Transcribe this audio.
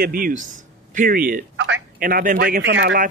Abuse, period. Okay. And I've been begging for my life.